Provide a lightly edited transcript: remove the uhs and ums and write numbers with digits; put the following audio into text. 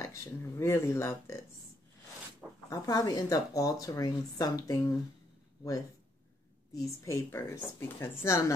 Really love this. I'll probably end up altering something with these papers because it's not enough.